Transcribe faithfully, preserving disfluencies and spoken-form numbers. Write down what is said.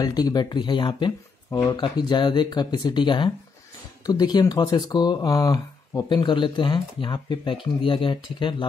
Quality की battery है यहाँ पे और काफ़ी ज़्यादा कैपेसिटी का है। तो देखिए हम थोड़ा सा इसको ओपन कर लेते हैं। यहाँ पे पैकिंग दिया गया है, ठीक है।